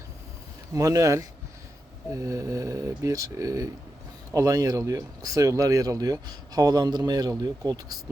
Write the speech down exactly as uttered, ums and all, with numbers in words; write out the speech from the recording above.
Manuel e, bir e, alan yer alıyor. Kısa yollar yer alıyor. Havalandırma yer alıyor. Koltuk ısıtma.